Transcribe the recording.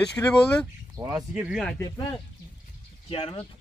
Necha kunlik bo'ldi? Bolasiga bugun aytyapman, 2,5dan.